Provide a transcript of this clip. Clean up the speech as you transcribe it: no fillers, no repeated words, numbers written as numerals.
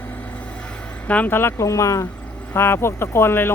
น้ำทะลักลงมา พาพวกตะกอนอะไรลง